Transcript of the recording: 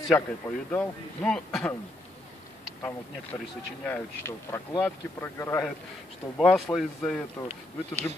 Всякое повидал. Ну, там вот некоторые сочиняют, что прокладки прогорают, что масло из-за этого. Ну, это же